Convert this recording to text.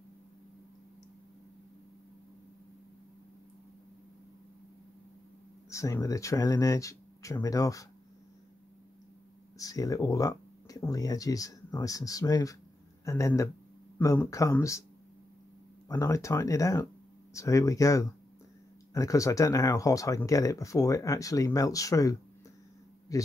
Same with the trailing edge, trim it off, seal it all up, get all the edges nice and smooth. And then the moment comes when I tighten it out. So here we go. And of course I don't know how hot I can get it before it actually melts through, which is